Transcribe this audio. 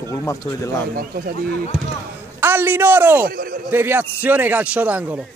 Col martore dell'anno. Allinoro! Deviazione calcio d'angolo.